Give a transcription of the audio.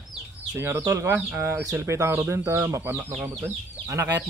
Sige ngarud, tol, kua, ag-selfie ta ngaruden ta mapanak no kamutan. Ana kayat.